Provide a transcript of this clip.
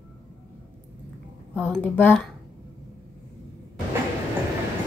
Oh, di ba?